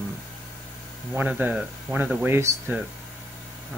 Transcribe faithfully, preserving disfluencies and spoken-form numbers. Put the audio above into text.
One of the one of the ways to